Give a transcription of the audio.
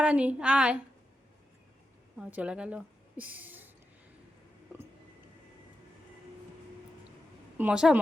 রানী আয়। চলে গেল। ইস। মশা।